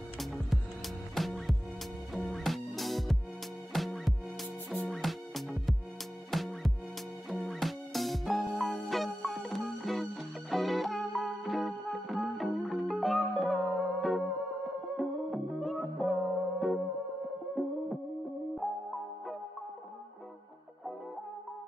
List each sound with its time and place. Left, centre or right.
0.2 s music: centre